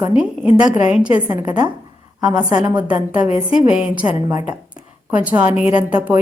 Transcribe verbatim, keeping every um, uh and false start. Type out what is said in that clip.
ఇందా గ్రైండ్ చేశాను కదా, ఆ మసాలా ముద్దంతా వేసి వేయించాను అనమాట. కొంచెం ఆ నీరంతా పోయి.